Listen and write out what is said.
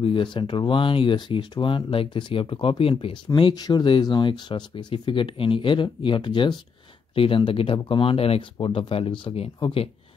US Central 1, US East 1, like this you have to copy and paste. Make sure there is no extra space. If you get any error, you have to just rerun the GitHub command and export the values again. Okay.